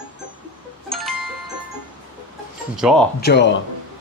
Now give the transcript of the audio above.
Jaw. Jaw.